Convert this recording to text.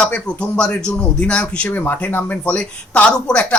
কাপে প্রথমবারের জন্য অধিনায়ক হিসেবে মাঠে নামবেন, ফলে তার উপর একটা